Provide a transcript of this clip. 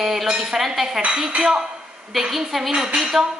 Los diferentes ejercicios de 15 minutitos.